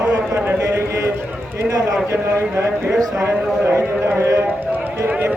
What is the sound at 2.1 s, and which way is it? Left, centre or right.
A man's voice, right.